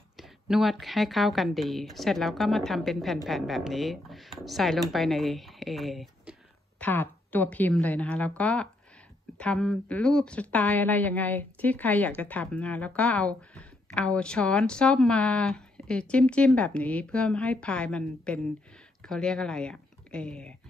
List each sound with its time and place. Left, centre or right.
0.2 s a woman's voice: centre